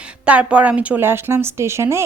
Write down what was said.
তারপর আমি চলে আসলাম স্টেশনে।